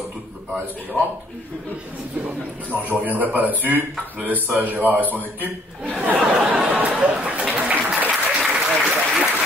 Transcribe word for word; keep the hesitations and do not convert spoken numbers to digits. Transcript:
Toutes me paraissent cohérentes. Non, je ne reviendrai pas là-dessus. Je laisse ça à Gérard et son équipe.